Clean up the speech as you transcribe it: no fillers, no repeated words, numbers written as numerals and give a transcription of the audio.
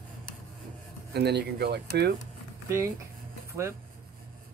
And then you can go like boop, bink, flip.